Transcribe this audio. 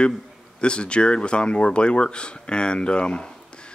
This is Jared with Omnivore Bladeworks, and